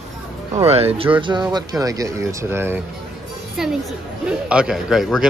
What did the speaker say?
All right, Georgia, what can I get you today? Something cheap. Okay, great. We're gonna